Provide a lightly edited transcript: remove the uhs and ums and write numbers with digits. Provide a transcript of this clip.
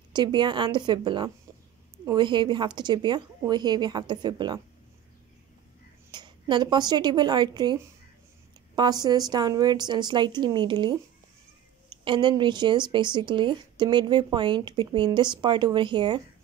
Tibia and the fibula. Over here we have the tibia, over here we have the fibula. Now the posterior tibial artery passes downwards and slightly medially, and then reaches basically the midway point between this part over here.